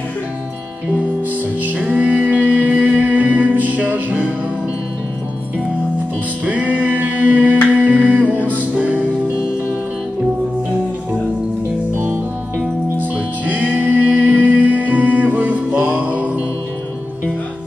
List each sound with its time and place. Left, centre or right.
1.9 s music: right
6.4 s singing: right
11.9 s music: right
13.6 s music: right